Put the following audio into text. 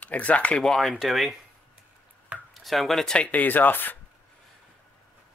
exactly what I'm doing. So I'm going to take these off.